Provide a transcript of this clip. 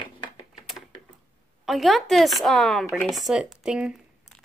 I got this bracelet thing.